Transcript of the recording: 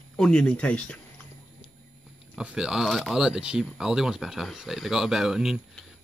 Oniony taste. I like the cheap Aldi ones better. They got a better onion.